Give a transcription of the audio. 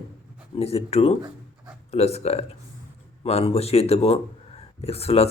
নিচে two whole square. মান বসিয়ে দেবো। X plus.